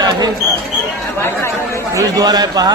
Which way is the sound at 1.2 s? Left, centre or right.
Left.